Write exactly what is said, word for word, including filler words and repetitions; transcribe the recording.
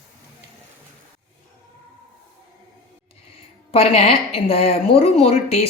பாருங்கள், இந்த மொறு மொறு டேஸ்ட்.